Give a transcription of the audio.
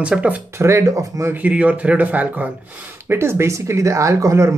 Concept of thread of mercury or thread of alcohol. It is basically the alcohol or